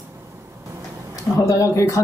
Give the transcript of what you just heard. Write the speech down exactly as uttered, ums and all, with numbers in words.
然后大家可以看。